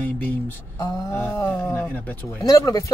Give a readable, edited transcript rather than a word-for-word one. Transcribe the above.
Beams in a better way. And they're not going to be.